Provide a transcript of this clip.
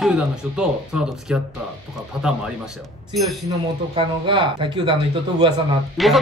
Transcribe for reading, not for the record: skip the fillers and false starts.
球団の人とその後付き合ったとかパターンもありましたよ。剛の元カノが他球団の人と噂なった。噂。